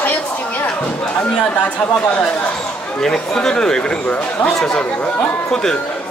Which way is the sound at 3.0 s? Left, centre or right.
Centre.